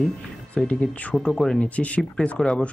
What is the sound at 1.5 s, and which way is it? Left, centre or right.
Speech, left.